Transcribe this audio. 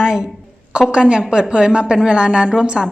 คบกันอย่างเปิดเผยมาเป็นเวลานานร่วม 3